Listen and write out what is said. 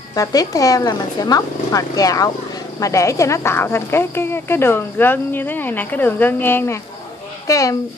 Và tiếp theo là mình sẽ móc hột gạo mà để cho nó tạo thành cái đường gân như thế này nè, cái đường gân ngang nè. Các em.